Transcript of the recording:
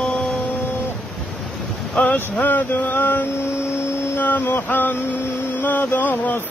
أشهد أن محمدا.